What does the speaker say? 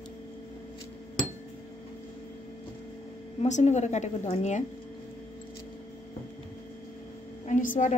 मसिनो गरेर काटेको धनियाँ अनि स्वाद।